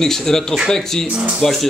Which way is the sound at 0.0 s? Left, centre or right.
Centre.